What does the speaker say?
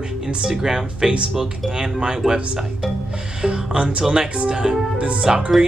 Instagram, Facebook, and my website. Until next time, this is Zakary